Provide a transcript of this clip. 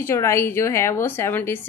चौड़ाई जो है वो 76।